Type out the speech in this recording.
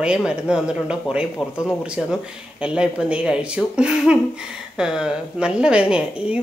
മരുന്ന് തന്നിട്ടുണ്ട്, കുറേ പുറത്തുനിന്ന് കുറിച്ച് തന്നു, എല്ലാം ഇപ്പം നീ കഴിച്ചു. നല്ല വേദനയാണ്. ഈ.